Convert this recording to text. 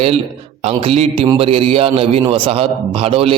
Ankali timber area, नवीन वसाहत, भाडवले.